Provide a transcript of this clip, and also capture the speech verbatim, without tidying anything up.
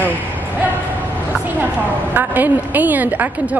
Well, we'll see how far we go. I, and, and I can tell.